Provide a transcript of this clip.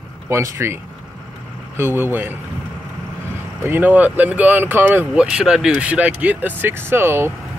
One street. Who will win? But you know what? Let me go in the comments. What should I do? Should I get a 6.0?